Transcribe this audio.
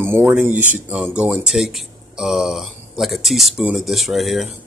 Morning, you should go and take like a teaspoon of this right here.